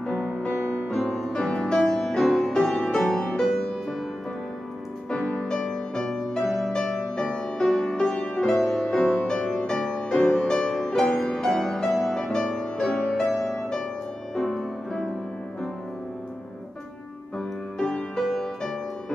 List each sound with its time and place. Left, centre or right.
0.0 s music: centre
0.8 s music: centre
5.1 s music: centre
9.3 s music: centre
17.7 s music: centre